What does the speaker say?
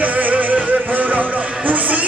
불어.